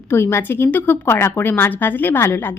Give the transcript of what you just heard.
দই মাছে কিন্তু খুব কড়া করে মাছ ভাজলে ভালো লাগে।